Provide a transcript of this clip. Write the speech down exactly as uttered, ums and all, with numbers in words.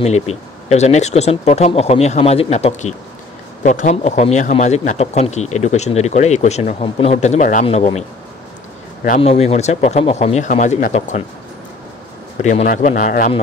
লিপি। তাৰপিছত next question, প্ৰথম অসমীয়া সামাজিক নাটক কি? প্ৰথম অসমীয়া সামাজিক নাটকখন কি? এইটো কুৱেশ্যন যদি কৰে, এই কুৱেশ্যনৰ সম্পূৰ্ণ শুদ্ধ হ'ব ৰাম নৱমী। ৰাম নৱমী হৈছে প্ৰথম অসমীয়া সামাজিক নাটকখন। গতিকে মনত ৰাখিব, ৰাম।